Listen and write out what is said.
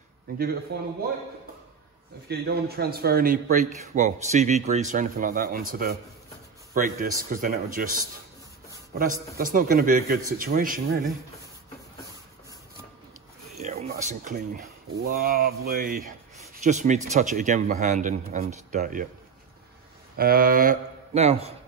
And give it a final wipe. Don't forget, you don't want to transfer any brake, well, CV grease or anything like that onto the brake disc, because then it'll just, well, that's not going to be a good situation, really. Yeah, all nice and clean. Lovely. Just for me to touch it again with my hand and dirty it. Now,